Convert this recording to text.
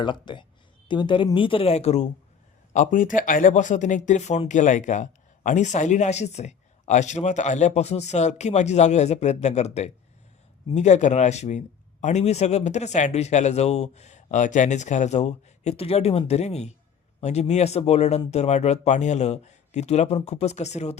लागतंय. ती म्हणते, अरे मी तरी काय करू? आपण इथे आल्यापासून त्याने एक तरी फोन केला आहे का? आणि सायलीने अशीच आहे, आश्रमात आल्यापासून सारखी माझी जागा घ्यायचा प्रयत्न करते. मी काय करणार अश्विन? आणि मी सगळं म्हणते ना, सँडविच खायला जाऊ, चायनीज खायला जाऊ, हे तुझ्यासाठी म्हणते रे मी. म्हणजे मी असं बोलल्यानंतर माझ्या डोळ्यात पाणी आलं की तुला पण खूपच कसं होतं.